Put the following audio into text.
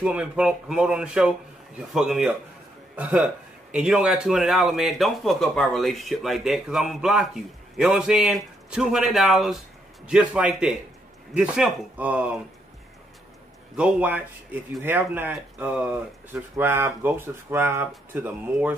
You want me to promote on the show? You're fucking me up. And you don't got $200, man. Don't fuck up our relationship like that, because I'm going to block you. You know what I'm saying? $200 just like that. Just simple. Go watch. If you have not subscribed, go subscribe to the More.